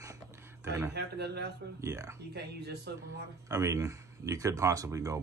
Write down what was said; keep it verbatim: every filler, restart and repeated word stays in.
They're gonna, Oh, you have to go to the hospital? Yeah. You can't use just soap and water? I mean, you could possibly go.